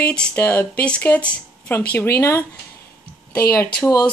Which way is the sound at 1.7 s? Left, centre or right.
Left.